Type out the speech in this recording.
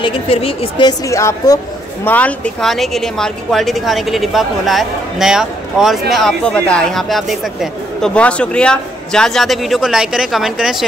लेकिन फिर भी स्पेशली आपको माल दिखाने के लिए, माल की क्वालिटी दिखाने के लिए डिब्बा खोला है नया और इसमें आपको बताया, यहाँ पे आप देख सकते हैं। तो बहुत शुक्रिया, ज़्यादा से ज़्यादा वीडियो को लाइक करें, कमेंट करें, शेयर।